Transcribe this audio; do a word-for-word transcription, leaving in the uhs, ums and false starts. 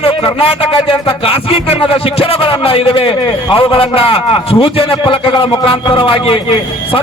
ಕರ್ನಾಟಕದಾದ್ಯಂತ ಖಾಸಗೀಕರಣದ ಶಿಕ್ಷಣಗಳನ್ನ ಇದಾವೆ, ಅವುಗಳನ್ನ ಸೂಚನೆ ಫಲಕಗಳ ಮುಖಾಂತರವಾಗಿ.